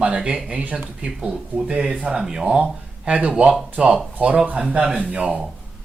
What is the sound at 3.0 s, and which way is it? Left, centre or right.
Speech, right.